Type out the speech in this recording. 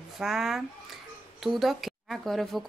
Lavar, tudo ok. Agora eu vou